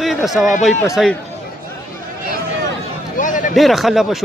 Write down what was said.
د صوابۍ په سایډ ډېره ښه لوبه.